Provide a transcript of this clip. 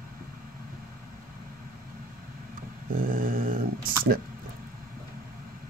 And snip.